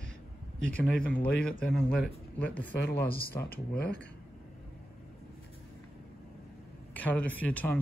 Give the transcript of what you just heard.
You can even leave it then and let the fertilizer start to work. Cut it a few times.